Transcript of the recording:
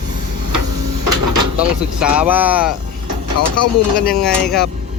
ต้องศึกษาว่าเขาเข้ามุมกันยังไงครับ